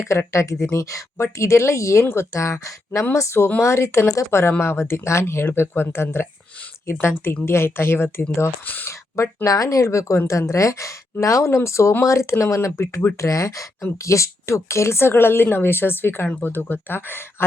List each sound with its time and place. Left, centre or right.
0.3 s speech: left
8.6 s speech: left
8.9 s speech: left
9.5 s speech: left
13.1 s speech: left